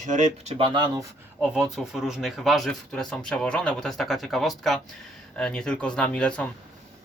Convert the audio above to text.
Ryb czy bananów, owoców, różnych warzyw, które są przewożone, bo to jest taka ciekawostka. Nie tylko z nami lecą.